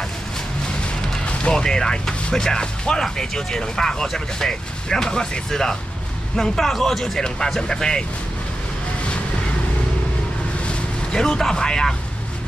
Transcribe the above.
五块来，快食来！我六块招一个200块，啥物食这？200块谁吃的？200块招一个200，啥物食这？铁路大牌啊！